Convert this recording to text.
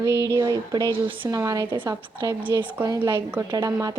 Video ఇప్పుడే చూస్తున్న వారైతే సబ్స్క్రైబ్ చేసుకొని లైక్ కొట్టడం మాత్రం.